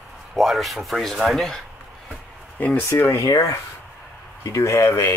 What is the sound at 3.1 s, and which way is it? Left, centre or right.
Speech, left.